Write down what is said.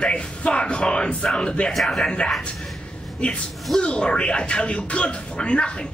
A foghorn sound better than that. It's foolery, I tell you, good for nothing.